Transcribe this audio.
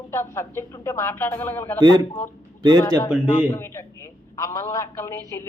Subject ఉంటే మాట్లాడగలగాలి కదా. పేరు చెప్పండి. ఏంటంటే అమ్మల్ని అక్కల్ని.